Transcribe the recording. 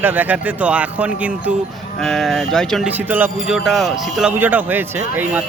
দেখাতে। তো এখন কিন্তু জয়চণ্ডী শীতলা পুজোটা হয়েছে এই মাত্র।